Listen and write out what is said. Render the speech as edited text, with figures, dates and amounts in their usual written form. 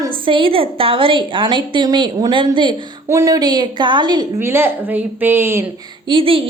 செய்த தவறை அனைத்துமே உணர்ந்து உன்னுடைய காலில் விழ வைப்பேன். இது.